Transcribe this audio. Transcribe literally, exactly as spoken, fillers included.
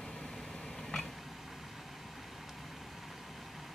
(no speech)